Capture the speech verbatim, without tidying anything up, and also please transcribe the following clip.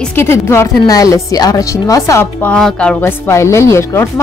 Իսկ եթե դու արդեն նայել ես առաջին մասը, ապա կարող ես վայելել երկրորդ։